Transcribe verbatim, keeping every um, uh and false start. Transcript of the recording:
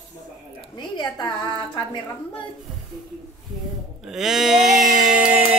Ni, data camera mo. Eh!